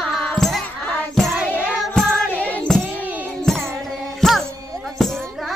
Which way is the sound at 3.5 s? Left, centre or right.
Centre.